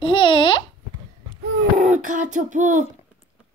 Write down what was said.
He? Kartopu.